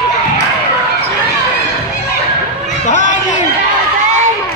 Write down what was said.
Behind you!